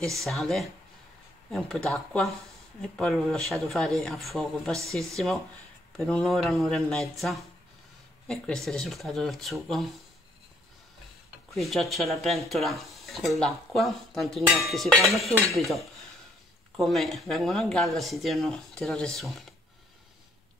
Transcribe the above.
E sale e un po' d'acqua, e poi l'ho lasciato fare a fuoco bassissimo per un'ora, un'ora e mezza, e questo è il risultato del sugo. Qui già c'è la pentola con l'acqua, tanto i gnocchi si fanno subito, come vengono a galla si devono tirare su.